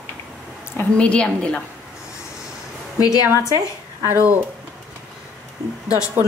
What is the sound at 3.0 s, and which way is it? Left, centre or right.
Speech, left.